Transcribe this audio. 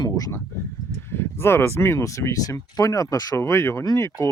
Можна. Зараз мінус 8. Понятно, що ви його ніколи.